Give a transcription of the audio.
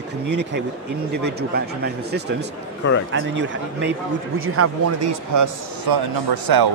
Communicate with individual battery management systems. Correct. And then you would maybe would you have one of these per certain number of cells?